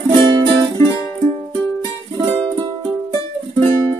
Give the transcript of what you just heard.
(no speech)